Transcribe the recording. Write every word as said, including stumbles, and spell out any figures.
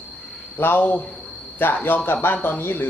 เราจะยอมกลับบ้านตอนนี้หรือ